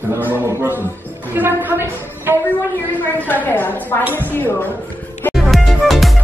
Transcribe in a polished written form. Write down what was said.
Because I'm a normal person. Because I'm coming. Everyone here is wearing sweatpants. Minus you.